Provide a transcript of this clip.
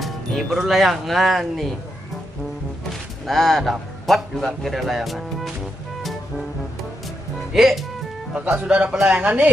Ini baru layangan nih. Nah, dapat juga akhirnya layangan. Dik, kakak sudah dapat layangan nih.